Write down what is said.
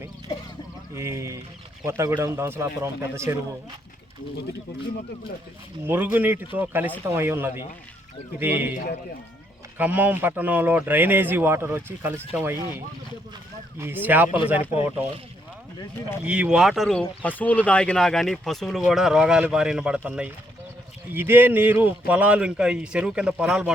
ఈ కొత్తగూడెం దంసలాపురం పెద్ద చెరువు మురుగునీటితో కలుషితమై ఉన్నది. ఇది ఖమ్మం పట్టణంలో డ్రైనేజీ వాటర్ వచ్చి కలుషితమయ్యి ఈ చేపలు చనిపోవటం, ఈ వాటరు పశువులు తాగినా కానీ పశువులు కూడా రోగాలు బారిన పడుతున్నాయి. ఇదే నీరు పొలాలు ఇంకా ఈ చెరువు కింద పొలాలు.